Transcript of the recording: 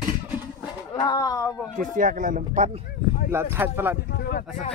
Ki sia ka la lympat, la thait palat.